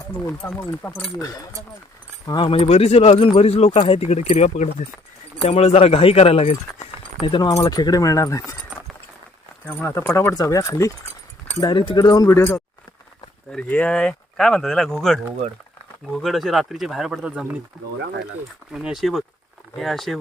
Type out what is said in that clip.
उलटा मग उलटा परत येईल. हा, म्हणजे अजून बरीच लोक आहेत तिकडे किरव्या पकडत आहेत, त्यामुळे जरा घाई करायला लागेल, नाहीतर मग आम्हाला खेकडे मिळणार नाहीत. त्यामुळे आता पटापट जाऊया खाली, डायरेक्ट तिकडे जाऊन व्हिडिओ. तर हे आहे, काय म्हणतात त्याला, घोगड. घोगड. घोगड असे रात्रीचे बाहेर पडतात जमिनीत, आणि असे बघ, हे असे.